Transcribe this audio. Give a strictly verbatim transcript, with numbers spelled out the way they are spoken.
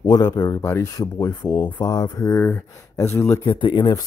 What up, everybody? It's your boy four oh five here. As we look at the N F